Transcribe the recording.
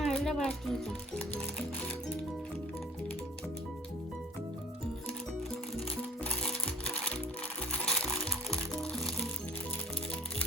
Öyle başlayacağım.